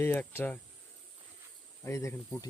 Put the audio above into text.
এই একটা, এই দেখেন পুঁটি।